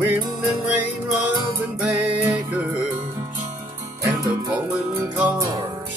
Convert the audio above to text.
Wind and rain robbing bankers and a pulling cars.